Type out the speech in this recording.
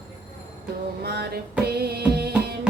তোমার প্রেম।